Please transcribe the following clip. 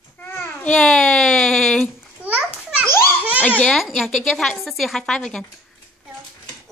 Yay! Again? Yeah, give Sissy a high five again.